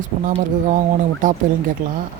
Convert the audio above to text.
Use பண்ணாமல் இருக்கிறதுக்கு வாங்க வாங்க முட்டா பையலன்னு கேட்கலாம்.